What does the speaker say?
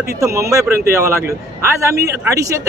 इथं मुंबईपर्यंत यावं लागलं. आज आम्ही 250 ते